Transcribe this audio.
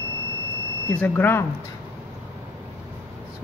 Is a ground.